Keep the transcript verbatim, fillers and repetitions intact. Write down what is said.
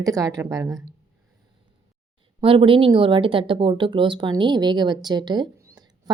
காட்டுறேன் பாருங்கள். மறுபடியும் நீங்கள் ஒரு வாட்டி தட்டை போட்டு க்ளோஸ் பண்ணி வேக வச்சுட்டு.